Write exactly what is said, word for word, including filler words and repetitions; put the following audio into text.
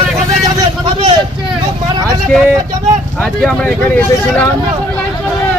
আজকে আজকে আমরা এখানে এসেছিলাম।